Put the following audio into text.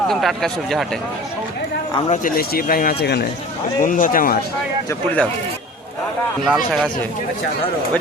একদম টাটকা সবজি হাটে। আমরা চলে এসেছি, ইব্রাহিম আছে এখানে, বন্ধু আছে আমার। চুপ করে দাও। লাল শাক আছে।